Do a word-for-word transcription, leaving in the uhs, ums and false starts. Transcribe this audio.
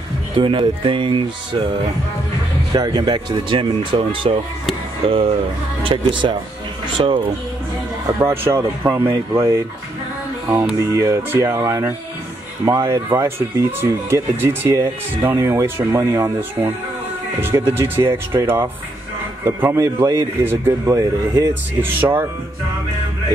Doing other things, uh, gotta get back to the gym and so and so. Uh, check this out. So I brought y'all the ProMate blade on the uh, T Outliner. My advice would be to get the G T X. Don't even waste your money on this one. Just get the G T X straight off. The ProMate blade is a good blade. It hits, it's sharp.